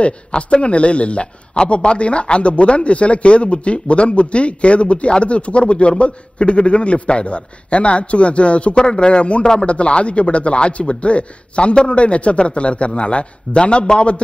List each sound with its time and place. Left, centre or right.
0.0 s a man's voice: left